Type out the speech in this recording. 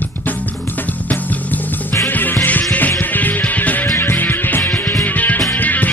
(no speech)